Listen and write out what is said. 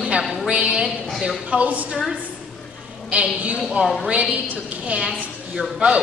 Have read their posters and you are ready to cast your vote.